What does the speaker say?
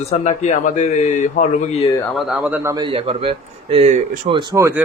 Sir নাকি আমাদের এই হল রুমে গিয়ে আমাদের নামে ইয়া করবে, শো।